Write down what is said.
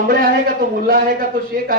कांबळे आहे का, तो मुल्ला आहे का, तो शेख आहे.